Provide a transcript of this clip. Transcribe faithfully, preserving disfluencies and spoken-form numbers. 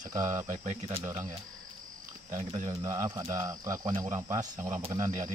Jaga baik-baik kita ada orang ya. Dan kita juga minta maaf ada kelakuan yang kurang pas, yang kurang berkenan di hati.